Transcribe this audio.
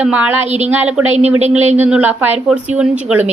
മാള, ഇരിങ്ങാലക്കുട എന്നിവിടങ്ങളിൽ നിന്നുള്ള ഫയർഫോഴ്സ് യൂണിറ്റുകളും.